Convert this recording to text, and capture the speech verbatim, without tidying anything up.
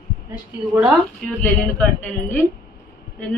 Next ఇది కూడా pure linen cotton అండి. లెనిన్.